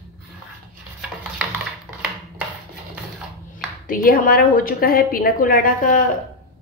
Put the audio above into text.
तो ये हमारा हो चुका है पीना कोलाडा का।